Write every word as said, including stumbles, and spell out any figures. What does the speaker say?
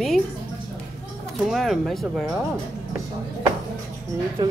정말 맛있어 보여요. 이쪽.